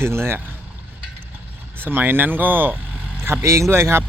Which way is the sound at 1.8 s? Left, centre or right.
Right.